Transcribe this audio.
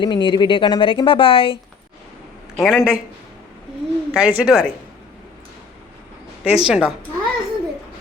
ഇനിയൊരു video കാണുമ്പോഴേക്കും by. എങ്ങനെയുണ്ട്? കഴിച്ചിട്ട് പറ, ടേസ്റ്റ് ഉണ്ടോ?